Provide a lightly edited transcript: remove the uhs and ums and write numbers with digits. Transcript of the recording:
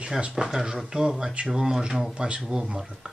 Сейчас покажу то, от чего можно упасть в обморок.